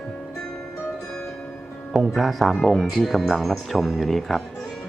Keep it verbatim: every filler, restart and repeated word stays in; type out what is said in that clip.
องค์พระสามองค์ที่กำลังรับชมอยู่นี้ครับ